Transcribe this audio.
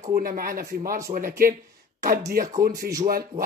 يكون معنا في مارس، ولكن قد يكون في جوان.